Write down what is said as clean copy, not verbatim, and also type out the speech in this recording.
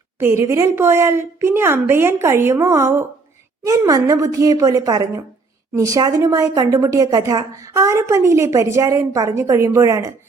പെരുവിരൽ പോയാൽ പിന്നെ അമ്പെയ്യാൻ കഴിയുമോ ആവോ? ഞാൻ മന്ദബുദ്ധിയെ പോലെ പറഞ്ഞു. നിഷാദനുമായി കണ്ടുമുട്ടിയ കഥ ആനപ്പന്തിയിലെ പരിചാരകൻ പറഞ്ഞു കഴിയുമ്പോഴാണ്.